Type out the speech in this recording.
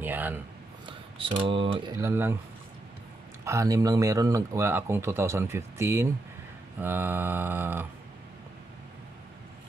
Yan. So, ilan lang? Anim lang meron. Wala akong 2015.